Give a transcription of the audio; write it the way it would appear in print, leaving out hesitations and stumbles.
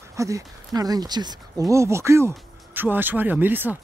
Hadi nereden gideceğiz? Allah bakıyor. Şu ağaç var ya Melisa.